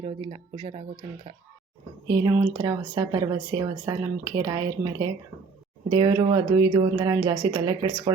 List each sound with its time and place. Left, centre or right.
0.0 s speech: right
2.0 s a woman's voice: centre